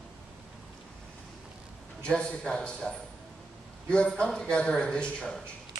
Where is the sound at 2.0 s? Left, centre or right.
Centre.